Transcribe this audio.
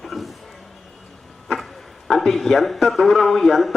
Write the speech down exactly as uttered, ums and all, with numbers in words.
అంటే ఎంత దూరం, ఎంత.